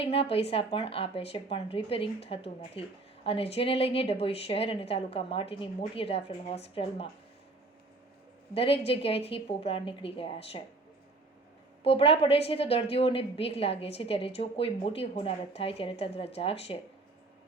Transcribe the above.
રિપેરિંગના પૈસા પણ આપે છે, પણ રિપેરિંગ થતું નથી અને જેને લઈને ડભોઈ શહેર અને તાલુકા માટેની મોટી રેફરલ હોસ્પિટલમાં દરેક જગ્યાએથી પોપડા નીકળી ગયા છે. પોપડા પડે છે તો દર્દીઓને બીક લાગે છે, ત્યારે જો કોઈ મોટી હોનારત થાય ત્યારે તંત્ર જાગશે.